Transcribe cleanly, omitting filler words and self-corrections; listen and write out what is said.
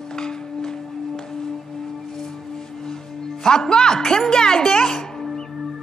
Fatma, kim geldi?